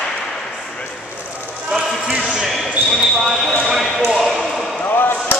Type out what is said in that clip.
Substitution, 25-24.